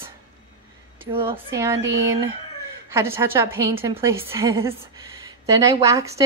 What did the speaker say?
Do a little sanding. Had to touch up paint in places. Then I waxed